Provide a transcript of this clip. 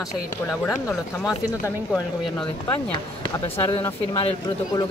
A seguir colaborando, lo estamos haciendo también con el Gobierno de España, a pesar de no firmar el protocolo.